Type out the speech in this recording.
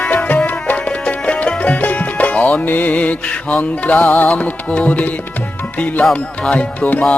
অনেক সংগ্রাম করে দিলাম ঠাঁই তোমার।